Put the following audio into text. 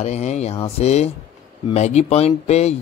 रहे हैं यहाँ से मैगी पॉइंट पे।